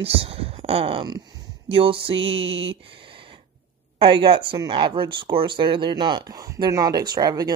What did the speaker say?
You'll see I got some average scores there. They're not extravagant.